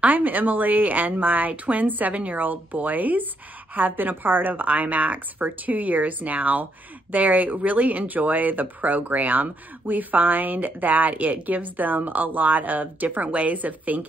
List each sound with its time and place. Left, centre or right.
0.0 s speech: right